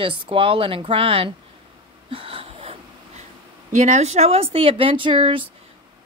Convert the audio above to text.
Just squalling and crying. You know, show us the adventures.